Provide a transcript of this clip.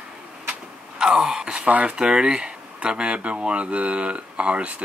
Oh, it's 5:30. That may have been one of the hardest